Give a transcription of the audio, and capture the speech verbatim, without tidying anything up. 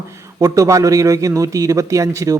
ഒട്ടുപാൽ ഒരു കിലോയ്ക്ക് നൂറ്റി ഇരുപത്തി അഞ്ച് രൂപ.